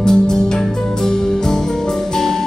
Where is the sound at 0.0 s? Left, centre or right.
Centre.